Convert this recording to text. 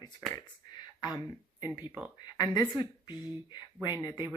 Spirits in people. And this would be when there